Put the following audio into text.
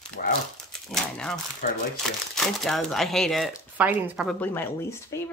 Wow. Yeah, I know. The card likes you. It does. I hate it. Fighting's probably my least favorite.